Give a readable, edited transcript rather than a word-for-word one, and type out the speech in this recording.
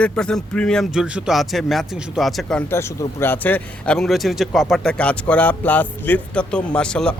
100% premium জরি সুতো আছে, ম্যাচিং সুতো আছে, কন্ট্রাস্ট সুতোর উপরে আছে এবং রয়েছে নিচে কপারটা কাজ করা, প্লাস স্লিভসটা তো মার্শাল্লাহ।